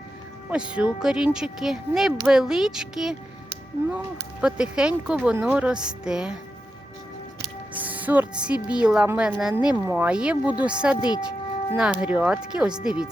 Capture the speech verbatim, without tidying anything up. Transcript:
Ось у корінчики невеличкі, ну, потихеньку воно росте. Сорт Сібіла в мене немає. Буду садити на грядки. Ось дивіться.